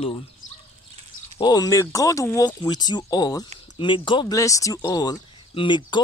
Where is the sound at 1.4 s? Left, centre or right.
Centre.